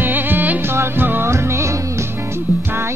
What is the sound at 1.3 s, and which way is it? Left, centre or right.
Music, right.